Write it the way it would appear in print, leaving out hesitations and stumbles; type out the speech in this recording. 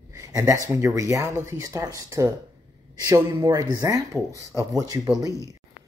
And that's when your reality starts to show you more examples of what you believe.